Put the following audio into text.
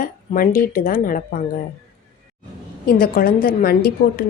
மண்டிட்டு தான் நடப்பாங்க. இந்த குழந்தை மண்டி போட்டு.